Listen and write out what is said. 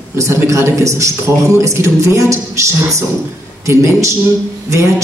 Und das hatten wir gerade gesprochen, es geht um Wertschätzung, den Menschen wertschätzen.